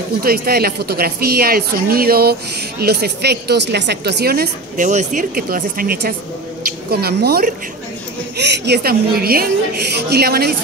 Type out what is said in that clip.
El punto de vista de la fotografía, el sonido, los efectos, las actuaciones, debo decir que todas están hechas con amor y están muy bien y la van a disfrutar.